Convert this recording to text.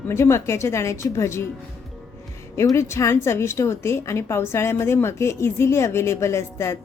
म्हणजे मक्याच्या दाण्याची भजी. एवढी छान चविष्ट होते आणि पावसाळ्यामध्ये मके इझिली अवेलेबल असतात.